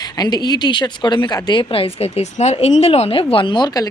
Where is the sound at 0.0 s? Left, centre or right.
Left.